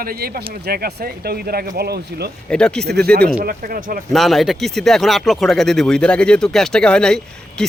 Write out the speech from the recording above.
এই পাশে একটা জ্যাক আছে, এটাও ঈদের আগে বলা হয়েছিল। এটা কিস্তিতে দিয়ে দেবো। 6 লাখ টাকা না 6 লাখ? না না, এটা কিস্তিতে এখন 8 লক্ষ টাকা দিয়ে দেবো। ঈদের আগে যেহেতু ক্যাশ টাকা হয় নাই।